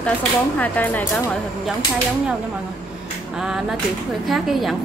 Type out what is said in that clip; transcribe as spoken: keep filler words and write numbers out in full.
Cây số bốn, hai cây này có ngoại hình giống khá giống nhau nha mọi người. À, nó chỉ khác cái dạng.